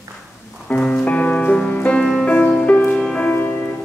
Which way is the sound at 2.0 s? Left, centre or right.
Centre.